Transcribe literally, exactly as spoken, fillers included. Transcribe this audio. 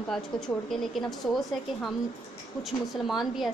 काज को छोड़ के। लेकिन अफसोस है कि हम कुछ मुसलमान भी।